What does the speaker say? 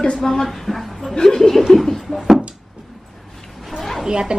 Pedes banget. Lihatin.